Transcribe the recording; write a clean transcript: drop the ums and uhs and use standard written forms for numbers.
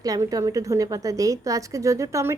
আমি টমেটো ধনে পাতা দিই। তো আজকে যদিও টমেটো।